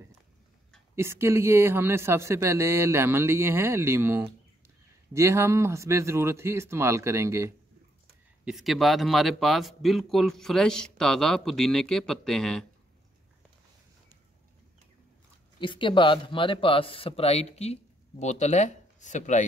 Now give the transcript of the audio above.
इसके लिए हमने सबसे पहले लेमन लिए हैं, लीमू, ये हम हस्बे ज़रूरत ही इस्तेमाल करेंगे। इसके बाद हमारे पास बिल्कुल फ्रेश ताज़ा पुदीने के पत्ते हैं। इसके बाद हमारे पास स्प्राइट की बोतल है, स्प्राइट।